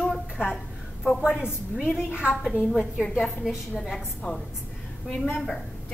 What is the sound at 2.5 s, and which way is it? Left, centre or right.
Speech, right.